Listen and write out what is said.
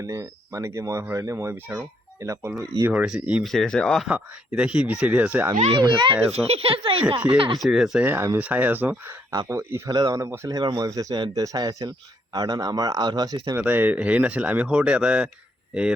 মানে কি মই হৰিলে মই বিচাৰোঁ। এইবিলাক ক'লো, ই হৰিছে, ই বিচাৰি আছে। এতিয়া সি বিচাৰি আছে, আমি চাই আছোঁ। সিয়ে বিচাৰি আছে, আমি চাই আছোঁ। আকৌ ইফালে যাওঁতে পচিল, সেইবাৰ মই বিচাৰিছোঁ, ইহঁতে চাই আছিল। আৰু তাৰমানে আমাৰ আউট হোৱা চিষ্টেম এটা হেৰি নাছিল। আমি সৰুতে এটা এই।